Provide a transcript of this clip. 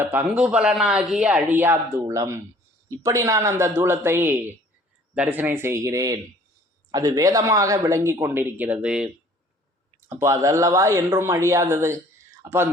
பங்கு பலனாகிய அழியா தூளம். இப்படி நான் அந்த தூலத்தை தரிசனை செய்கிறேன். அது வேதமாக விளங்கி கொண்டிருக்கிறது. அப்போ அதல்லவா என்றும் அழியாதது. அப்போ.